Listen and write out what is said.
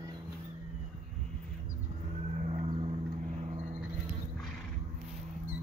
(no speech)